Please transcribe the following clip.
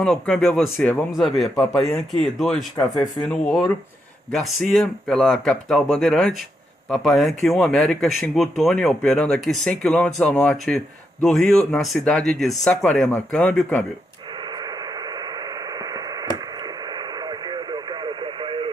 Ao câmbio a você. Vamos a ver. Papai Yankee 2, Café Fino Ouro, Garcia, pela capital Bandeirante. Papai Yankee 1, América, Xingu Tony, operando aqui 100 km ao norte do Rio, na cidade de Saquarema. Câmbio, câmbio.